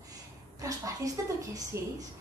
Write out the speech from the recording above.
Προσπαθήστε το κι εσείς.